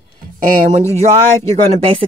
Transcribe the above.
And when you drive, you're going to basically